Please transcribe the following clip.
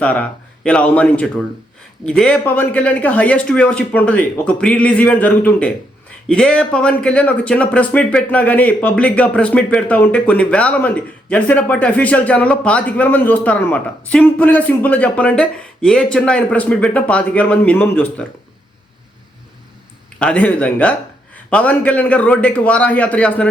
ఇలా అవమానించేటోళ్ళు. ఇదే పవన్ కళ్యాణ్కి హైయెస్ట్ వ్యూవర్షిప్ ఉంటుంది ఒక pre release event జరుగుతుంటే. ఇదే పవన్ కళ్యాణ్ ఒక చిన్న ప్రెస్ మీట్ పెట్టినా కానీ పబ్లిక్గా ప్రెస్ మీట్ పెడతా ఉంటే కొన్ని వేల మంది, జనసేన పార్టీ అఫీషియల్ ఛానల్లో 25,000 మంది చూస్తారనమాట. సింపుల్గా చెప్పాలంటే ఏ చిన్న ఆయన ప్రెస్ మీట్ పెట్టినా 25,000 మంది మినిమం చూస్తారు. అదేవిధంగా పవన్ కళ్యాణ్ గారు రోడ్డెక్కి వారాహి యాత్ర చేస్తున్నారు.